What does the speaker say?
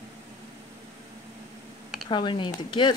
Probably need to get